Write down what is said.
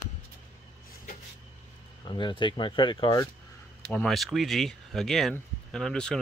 I'm going to take my credit card or my squeegee again, and I'm just going